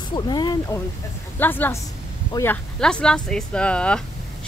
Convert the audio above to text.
Food, man. Oh, last. Oh yeah, last is the.